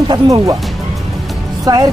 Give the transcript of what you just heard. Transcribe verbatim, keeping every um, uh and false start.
खत्म हुआ। शहर।